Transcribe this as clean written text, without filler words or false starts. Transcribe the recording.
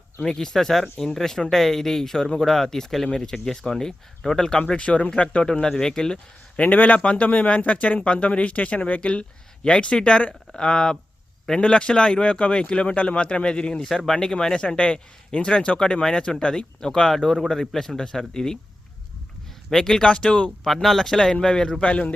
మీకు ఇస్తా sir. Interest ఉంటే ఇది షోరూమ్ కూడా తీసుకెళ్ళి మీరు చెక్ చేసుకోండి. Total complete showroom track తోటి ఉన్నది vehicle. 2019 manufacturing, 19 registration vehicle, 8 seater, 2,21,000 కిలోమీటర్లు మాత్రమే తిరిగింది సార్. బండికి మైనస్ అంటే ఇన్సూరెన్స్ ఒకటి మైనస్ ఉంటుంది. ఒక డోర్ కూడా రిప్లేస్ ఉంటుంది సార్. ఇది వెహికల్ కాస్ట్ 14,80,000 రూపాయలు ఉంది.